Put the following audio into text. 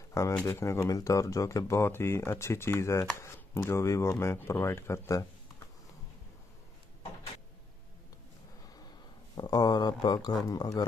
हमें देखने को मिलता है और जो कि बहुत ही अच्छी चीज़ है जो वीवो हमें प्रोवाइड करता है। और अब हम अगर